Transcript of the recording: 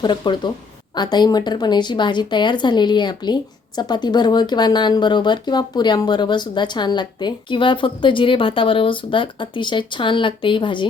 फरक पडतो. आता ही मटर पनीरची भाजी तयार झालेली आहे आपली. चपाती बरोबर किंवा नान बरोबर किंवा पुऱ्यांबरोबर सुद्धा छान लागते किंवा फक्त जिरे भाताबरोबर सुद्धा अतिशय छान लागते ही भाजी.